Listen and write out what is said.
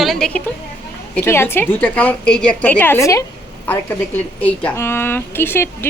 চলেন দেখি তো এটা কি আছে। দুইটা কালার, এই যে একটা দেখলেন, এটা আছে। আরেকটা দেখলেন এইটা। কিসের?